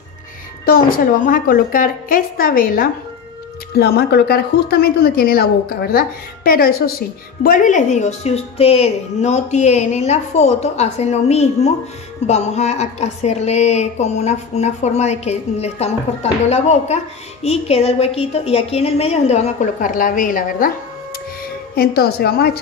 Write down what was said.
Entonces lo vamos a colocar esta vela, la vamos a colocar justamente donde tiene la boca, ¿verdad? Pero eso sí, vuelvo y les digo, si ustedes no tienen la foto, hacen lo mismo. Vamos a hacerle como una forma de que le estamos cortando la boca y queda el huequito, y aquí en el medio es donde van a colocar la vela, ¿verdad? Entonces vamos a echar